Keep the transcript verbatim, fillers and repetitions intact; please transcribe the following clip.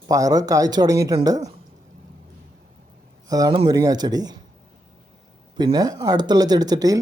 പയറ് കായ്ച്ചു തുടങ്ങിയിട്ടുണ്ട്. അതാണ് മുരിങ്ങാച്ചെടി. പിന്നെ അടുത്തുള്ള ചെടിച്ചട്ടിയിൽ.